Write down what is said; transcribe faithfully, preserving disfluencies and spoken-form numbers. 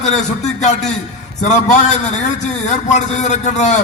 சுட்டிக்காட்டி சிறப்பாக இந்த நிகழ்ச்சியை ஏற்பாடு செய்திருக்கின்ற.